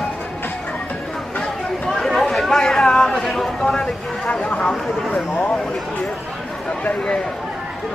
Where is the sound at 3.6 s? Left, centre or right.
Centre.